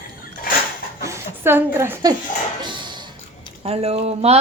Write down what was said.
સંતરા. હાલો.